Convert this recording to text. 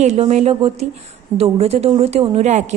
এলোমেলো গতি। দৌড়তে দৌড়তে অনুরা।